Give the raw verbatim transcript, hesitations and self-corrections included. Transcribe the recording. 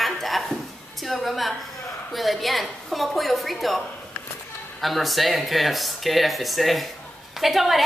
Encanta. Tu aroma huele bien, como pollo frito. Almorcé en K F C. Te tomaré.